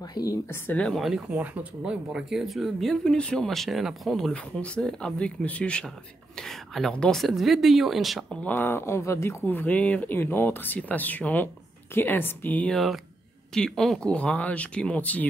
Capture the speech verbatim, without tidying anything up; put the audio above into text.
الرحيم. السلام عليكم ورحمة الله وبركاته. Bienvenue sur ma chaîne Apprendre le français avec Monsieur Sharafi. Alors dans cette vidéo, إن شاء الله, on va découvrir une autre citation qui inspire, qui encourage, qui motive.